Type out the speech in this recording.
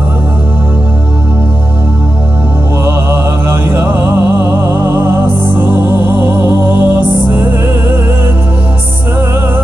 Уара иасосит.